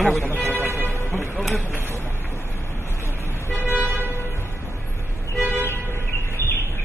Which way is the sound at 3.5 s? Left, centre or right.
Right.